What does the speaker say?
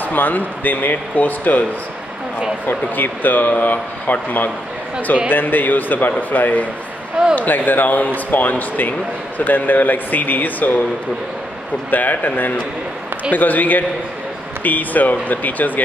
Month they made coasters for to keep the hot mug. So then they used the butterfly, like the round sponge thing. So then there were like CDs, so you could put that, and then because we get tea served, the teachers get.